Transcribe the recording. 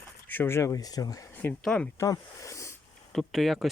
Що вже визріли. І там, і там. Тобто якось.